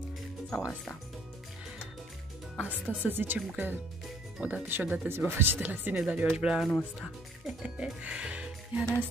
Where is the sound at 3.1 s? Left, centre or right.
Right.